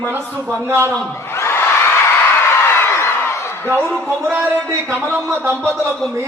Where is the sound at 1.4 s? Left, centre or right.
Left.